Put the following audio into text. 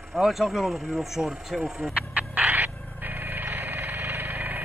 Ama çok yorulduk bugün offshore, offroad.